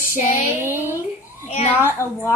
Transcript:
Crocheting, not a.